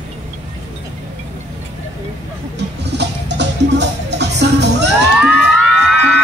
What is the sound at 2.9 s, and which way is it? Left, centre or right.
Music, right.